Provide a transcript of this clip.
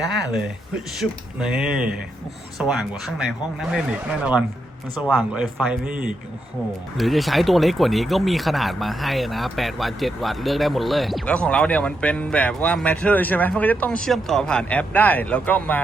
เลยเฮ้ยชุบนี่โอ้โหสว่างกว่าข้างในห้องนั่งเล่นอีกแน่นอน มันสว่างกว่าไอ้ไฟนี่อีกโอ้โห หรือจะใช้ตัวเล็กกว่านี้ก็มีขนาดมาให้นะ 8 วัตต์ 7 วัตต์เลือกได้หมดเลย แล้วของเราเนี่ยมันเป็นแบบว่า Matter ใช่ไหมมันก็จะต้องเชื่อมต่อผ่านแอปได้ แล้วก็มา